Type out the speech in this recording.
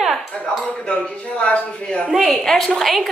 Het andere cadeautje is helaas niet voor jou. Nee, er is nog één.